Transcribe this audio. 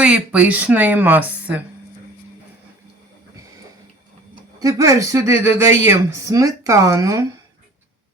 Пишної маси. Тепер сюди додаємо сметану.